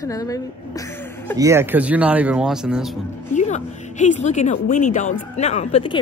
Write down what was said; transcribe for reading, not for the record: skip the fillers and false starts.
Another movie? Yeah, because you're not even watching this one. You're not. He's looking up Winnie dogs. Nuh-uh, put the camera.